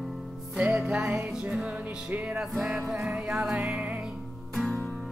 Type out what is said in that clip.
世界中に知らせてやれ。